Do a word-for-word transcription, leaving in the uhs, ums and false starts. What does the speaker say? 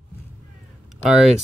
All right.